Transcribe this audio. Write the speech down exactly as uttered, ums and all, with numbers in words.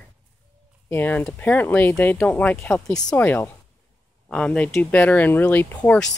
And apparently they don't like healthy soil. Um, they do better in really poor soil.